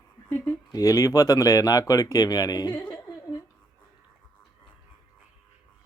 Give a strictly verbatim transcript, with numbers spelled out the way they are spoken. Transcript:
వెలిగిపోతుందిలే నా కొడుకు ఏమి కానీ.